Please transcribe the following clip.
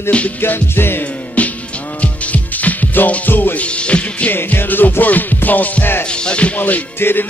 If the gun jam. Don't do it if you can't handle the work. Punks act like they wanna lay dead in.